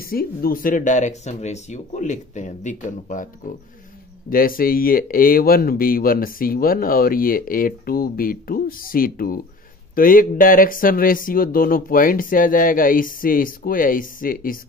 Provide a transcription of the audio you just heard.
किसी दूसरे direction ratio को लिखते हैं, दिक् अनुपात को। जैसे ये a1 b1 c1 और ये a2 b2 c2, तो एक डायरेक्शन रेशियो दोनों पॉइंट से आ जाएगा, इससे इसको या इससे।